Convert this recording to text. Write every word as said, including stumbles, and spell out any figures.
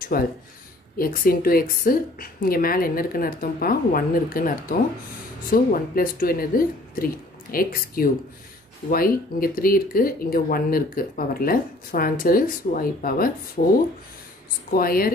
Twelve. X into x, இங்கே மேலே என்ன இருக்குன்னு அர்த்தம்ப்பா? ஒன் இருக்குன்னு அர்த்தம். So one plus two என்னது? Three. X cube. Y இங்கே த்ரீ இருக்குது, இங்கே ஒன் இருக்குது பவரில். So answer is y power four square.